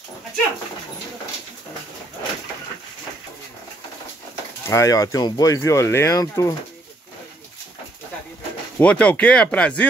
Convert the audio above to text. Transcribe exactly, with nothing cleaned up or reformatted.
Aí, ó, tem um boi violento. O outro é o quê? É Brasil?